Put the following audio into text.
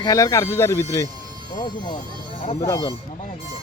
খেলার কারফিউজারের ভিতরে বন্ধুরা জন।